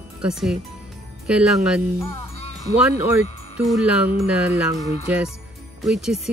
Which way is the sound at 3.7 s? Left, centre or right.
Centre.